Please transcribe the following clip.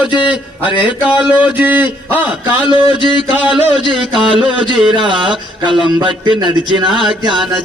అరే కాళోజీ, ఆ కాళోజీ కాళోజీ కాళోజీరా, కలం బట్టి నడిచిన జ్ఞాన.